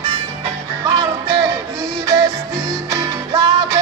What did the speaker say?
Parte i vestiti, la.